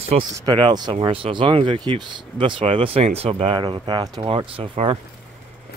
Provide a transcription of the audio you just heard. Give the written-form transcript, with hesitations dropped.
It's supposed to spit out somewhere, so as long as it keeps this way, this ain't so bad of a path to walk so far.